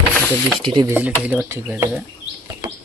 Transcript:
এটা বৃষ্টিতে ভিজলে টিজলে আবার ঠিক হয়ে যাবে।